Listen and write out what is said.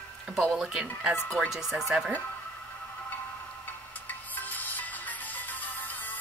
Boa looking as gorgeous as ever.